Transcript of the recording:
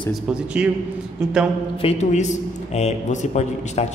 Seu dispositivo. Então, feito isso, você pode estar